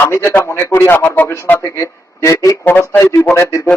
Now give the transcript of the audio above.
আমি যেটা মনে করি আমার গবেষণা থেকে, যে এই ক্ষণস্থায়ী জীবনের দীর্ঘ